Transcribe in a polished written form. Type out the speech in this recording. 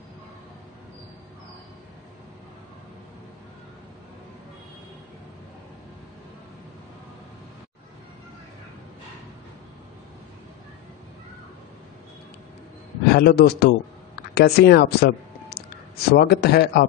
Hello दोस्तों, कैसे हैं आप सब। स्वागत है आप।